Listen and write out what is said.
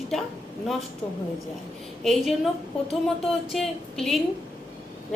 নষ্ট হয়ে যায়। এই জন্য প্রথমত হচ্ছে ক্লিন।